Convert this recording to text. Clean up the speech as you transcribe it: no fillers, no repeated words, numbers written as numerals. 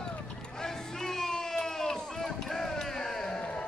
Al suo Sentiere!